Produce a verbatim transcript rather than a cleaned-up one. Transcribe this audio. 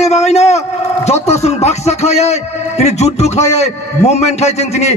Bagui যত जों বাক্সা খালাই তিনি যুদ্ধ খালাই মুভমেন্ট খাইছেন তিনি।